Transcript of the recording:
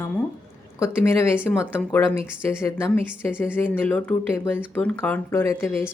కొత్తిమీర వేసి మొత్తం కూడా మిక్స్ చేసేద్దాం. మిక్స్ చేసేసి ఇందులో 2 table spoon cornflour అయితే వేసి.